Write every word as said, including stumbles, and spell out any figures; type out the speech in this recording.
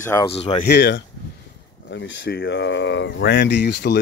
These houses right here. Let me see. Uh, Randy used to live.